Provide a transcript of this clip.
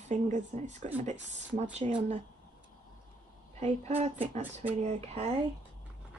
Fingers and it's getting a bit smudgy on the paper. I think that's really okay.